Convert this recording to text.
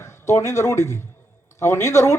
તો નીંદર ઉડી ગઈ. હવે નીંદર ઉડી.